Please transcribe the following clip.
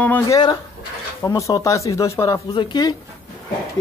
Mangueira. Vamos soltar esses dois parafusos aqui.